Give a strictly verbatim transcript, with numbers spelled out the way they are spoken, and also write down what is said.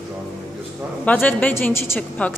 Բա ձեր բեջը ինչի՞ չեք փակ։